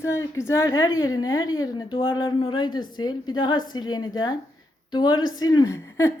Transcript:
Güzel güzel her yerini, her yerini. Duvarların orayı da sil. Bir daha sil yeniden. Duvarı silme.